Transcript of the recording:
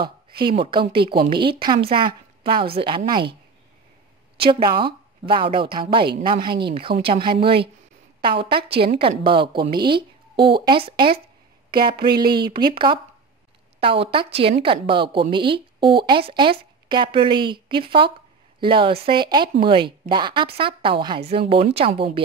Khi một công ty của Mỹ tham gia vào dự án này. Trước đó, vào đầu tháng 7 năm 2020, tàu tác chiến cận bờ của Mỹ USS Gabrielle Gifford, tàu tác chiến cận bờ của Mỹ USS Gabrielle Gifford LCS-10 đã áp sát tàu Hải Dương 4 trong vùng biển.